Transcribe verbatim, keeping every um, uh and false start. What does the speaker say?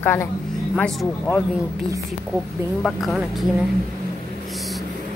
Cá, né? Mas o O V M P ficou bem bacana aqui, né?